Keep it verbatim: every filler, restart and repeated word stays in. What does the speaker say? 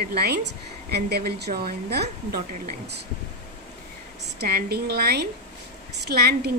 Lines, and they will draw in the dotted lines. Standing line, slanting.